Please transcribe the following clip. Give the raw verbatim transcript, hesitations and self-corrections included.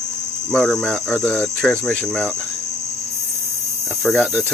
motor mount, or the transmission mount. I forgot to